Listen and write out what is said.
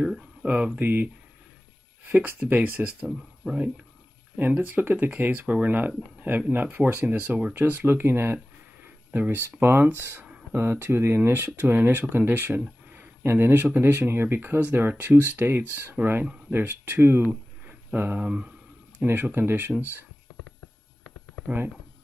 Of the fixed base system, right? And let's look at the case where we're not forcing this, so we're just looking at the response to an initial condition. And the initial condition here, because there are two states, right? There's two initial conditions, right?